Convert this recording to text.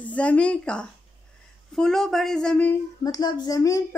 ज़मीं का, फूलों भरी ज़मीं मतलब ज़मीन।